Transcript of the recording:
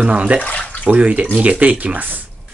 なので、泳いで逃げていきます。